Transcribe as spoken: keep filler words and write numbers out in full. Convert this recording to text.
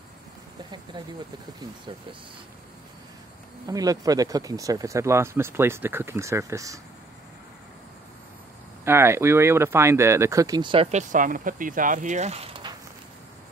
What the heck did I do with the cooking surface? Let me look for the cooking surface. I've lost, misplaced the cooking surface. All right, we were able to find the, the cooking surface, so I'm gonna put these out here.